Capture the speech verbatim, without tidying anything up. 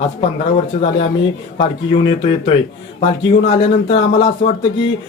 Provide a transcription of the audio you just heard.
आज पंधरा वर्ष झाले आम्ही पालखी घेऊन येतो येतोय. पालखी घेऊन आल्यानंतर आम्हाला असं वाटतं की.